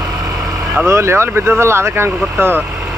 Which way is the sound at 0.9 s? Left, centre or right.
Right.